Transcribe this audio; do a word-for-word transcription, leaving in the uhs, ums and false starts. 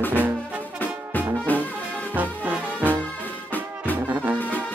(no speech)